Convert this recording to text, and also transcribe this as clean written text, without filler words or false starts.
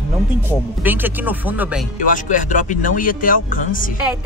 Não tem como. Bem que aqui no fundo, meu bem, eu acho que o airdrop não ia ter alcance. É,